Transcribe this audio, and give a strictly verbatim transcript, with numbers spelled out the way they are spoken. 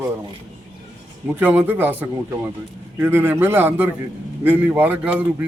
ప్రధానమంత్రి, ముఖ్యమంత్రి రాష్ట్రంకి ముఖ్యమంత్రి. ఇక్కడ నేను ఎమ్మెల్యే అందరికీ. నేను నీ వాడకు కాదు, నువ్వు.